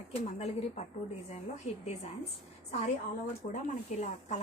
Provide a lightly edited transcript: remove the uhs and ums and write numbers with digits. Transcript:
మనకి మంగళగిరి పట్టు డిజైన్లో hit designs. Sorry all over కూడా మనకి ఇలా.